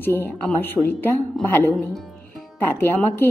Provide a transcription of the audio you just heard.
যে আমার শরীরটা ভালো নেই, তাতে আমাকে।